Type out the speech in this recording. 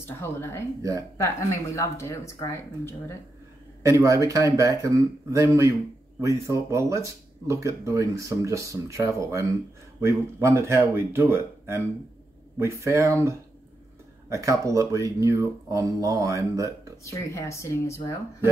A holiday. Yeah. But I mean, we loved it. It was great. We enjoyed it. Anyway, we came back and then we thought, well, let's look at doing some travel, and we wondered how we'd do it, and we found a couple that we knew online that through Housesitting as well.